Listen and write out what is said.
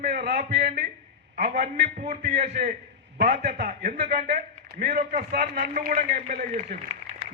మీద రాపియండి, అవన్నీ పూర్తి చేసే బాధ్యత. ఎందుకంటే మీరు ఒక్కసారి నన్ను కూడా ఎమ్మెల్యే చేసింది.